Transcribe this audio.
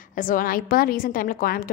So நான் இப்போ தான் ரீசெண்ட் டைமில் கோயம்புத்தூர்.